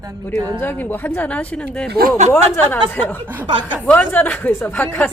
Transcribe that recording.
우리 원장님 뭐 한잔 하시는데 뭐 한잔 하세요? 뭐 한잔 하고 있어? 박카스.